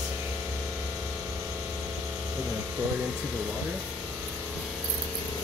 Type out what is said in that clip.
We're going to throw it into the water.